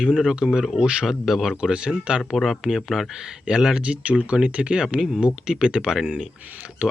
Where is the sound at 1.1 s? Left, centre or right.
Centre.